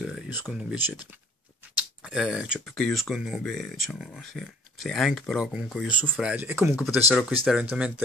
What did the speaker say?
Ius connubi, eccetera. Cioè più che ius connubi, diciamo, sì, anche però comunque ius suffragi, e comunque potessero acquistare eventualmente.